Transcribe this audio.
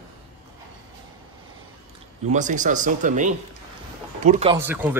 E uma sensação também, por o carro ser conversível.